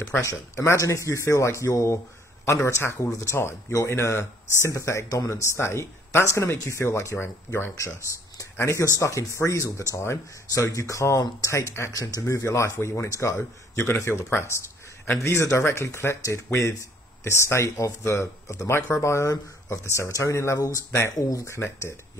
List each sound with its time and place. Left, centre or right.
0.2 s speech: left
21.1 s speech: left
21.5 s speech: left